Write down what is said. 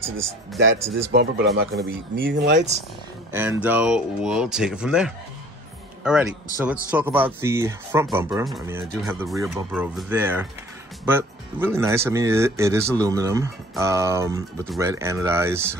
To this bumper, but I'm not going to be needing lights, and we'll take it from there. Alrighty, so let's talk about the front bumper. I mean, I do have the rear bumper over there, but really nice. I mean, it is aluminum with the red anodized.